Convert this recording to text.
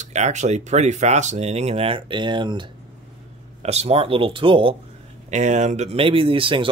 Actually pretty fascinating and a smart little tool. And maybe these things